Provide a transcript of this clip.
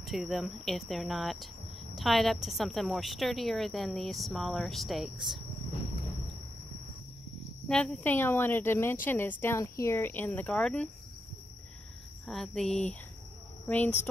To them if they're not tied up to something more sturdier than these smaller stakes. Another thing I wanted to mention is down here in the garden, the rainstorm.